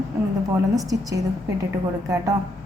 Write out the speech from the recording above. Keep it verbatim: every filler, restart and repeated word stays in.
ഇതുപോലെ ഒന്ന് സ്റ്റിച്ച് ചെയ്ത് വിട്ടിട്ട് കൊടുക്കുക കേട്ടോ.